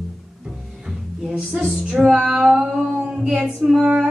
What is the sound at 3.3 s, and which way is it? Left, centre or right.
Female singing, right.